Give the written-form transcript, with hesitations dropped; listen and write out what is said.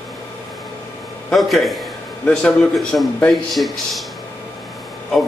Okay, let's have a look at some basics of